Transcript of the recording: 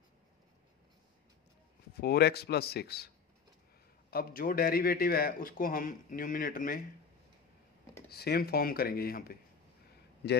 4x plus 6। अब जो derivative है उसको हम न्यूमिनेटर में सेम फॉर्म करेंगे यहाँ पे।